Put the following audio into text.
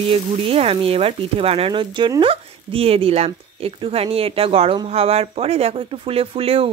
ঘুরিয়ে ঘুরিয়ে আমি এবার পিঠে বানানোর জন্য দিয়ে দিলাম। একটুখানি এটা গরম হওয়ার পরে দেখো একটু ফুলে ফুলেও।